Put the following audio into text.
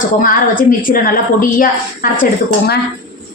வச்சுக்கோங்க. ஆற வச்சு மிக்சியில் நல்லா பொடியாக அரைச்சி எடுத்துக்கோங்க.